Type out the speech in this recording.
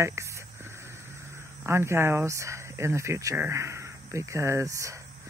On cows in the future, because